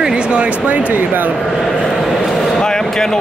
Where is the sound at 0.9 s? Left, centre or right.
Right.